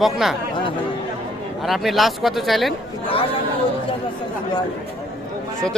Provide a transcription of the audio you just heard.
বকনা। আর আপনি লাস্ট কত চাইলেন?